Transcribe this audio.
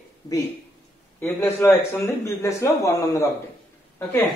B. A place లో X ఉంది, B place లో 1 ఉంది కాబట్టి. ఓకే.